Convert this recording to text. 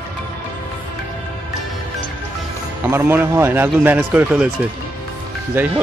আমার মনে হয় নাজমুল ম্যানেজ করে ফেলেছে। যাই হোক।